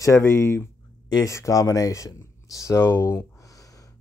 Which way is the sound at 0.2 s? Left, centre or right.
Left.